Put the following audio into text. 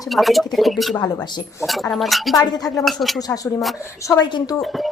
মাছ খেতে খুব বেশি ভালোবাসে। আর আমার বাড়িতে থাকলে আমার শ্বশুর শাশুড়ি মা সবাই কিন্তু।